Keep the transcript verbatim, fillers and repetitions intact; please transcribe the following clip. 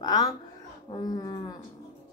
Diba? Um,